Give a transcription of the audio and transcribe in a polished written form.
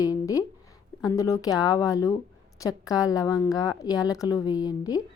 వేయండి. అందులోకి ఆవాలు, చెక్క, లవంగ, యాలకులు వేయండి.